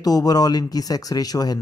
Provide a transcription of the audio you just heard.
तो ओवरऑल इनकी sex ratio है।